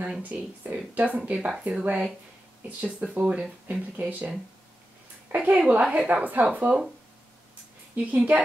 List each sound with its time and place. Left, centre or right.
0.2 s speech: right
5.3 s a woman's voice: right
7.9 s a woman's voice: right